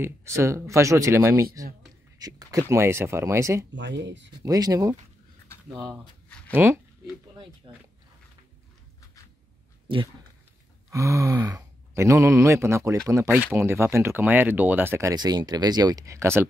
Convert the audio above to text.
Să faci roțile mai mici. Și cât mai iese afară? Mai iese? Mai iese. Băi, ești nebun? Da. Hmm? E până aici. E. Ah. Păi nu, nu, nu e până acolo, e până pe aici, pe undeva, pentru că mai are două de-astea care să intre, vezi? Ia uite, ca să-l